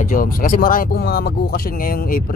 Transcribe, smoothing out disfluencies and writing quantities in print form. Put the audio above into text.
Joms. Kasi marami pong mga mag-uokasyon ngayong April.